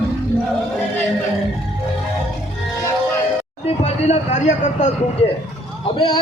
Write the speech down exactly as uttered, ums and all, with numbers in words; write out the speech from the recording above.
આદમી પાર્ટીના કાર્યકર્તા શું છે? અમે આ.